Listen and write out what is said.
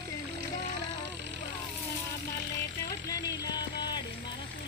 మల్లె తోట్ల నిలవాడి మనసు.